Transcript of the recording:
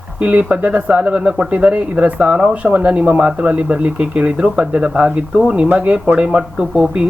ಇಲ್ಲಿ ಪದ್ಯದ ಸಾಲುಗಳನ್ನು ಕೊಟ್ಟಿದ್ದಾರೆ. ಇದರ ಸಾರಾಂಶವನ್ನು ನಿಮ್ಮ ಮಾತುಗಳಲ್ಲಿ ಬರಲಿಕ್ಕೆ ಕೇಳಿದ್ರು. ಪದ್ಯದ ಭಾಗಿತ್ತು: ನಿಮಗೆ ಪೊಡೆಮಟ್ಟು ಪೋಪಿ.